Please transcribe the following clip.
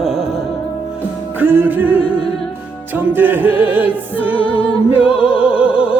그를 정죄했으며.